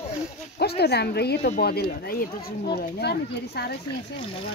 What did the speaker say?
कस्तो राम्रो, यो त बँदेल होला, यो त सुँगुर होइन। फेरि साह्रै सिँहे हुँदा।